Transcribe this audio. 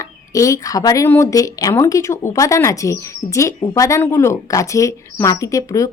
এই খাবারের মধ্যে এমন কিছু উপাদান আছে যে উপাদানগুলো গাছে মাটিতে প্রয়োগ।